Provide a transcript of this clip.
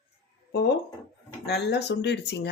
இப்போது நல்லா சுண்டிடுச்சிங்க.